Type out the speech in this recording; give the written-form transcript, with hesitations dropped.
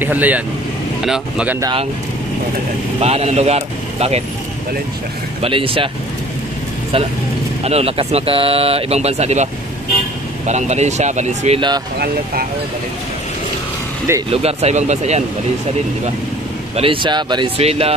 Na yan. Ano, maganda ang pangalan ng lugar. Bakit? Valencia. Valencia. Sa, ano, lakas maka ibang bansa, di ba? Parang Valencia, Valenzuela. Pangalan ng tao, Valencia. Hindi, lugar sa ibang bansa yan. Valencia din, di ba? Valencia, Valenzuela.